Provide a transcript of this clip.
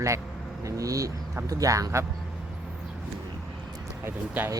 Rack อย่างนี้ทำทุกอย่างครับ ใครสนใจ